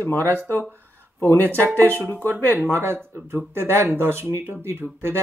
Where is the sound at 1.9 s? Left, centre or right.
Left.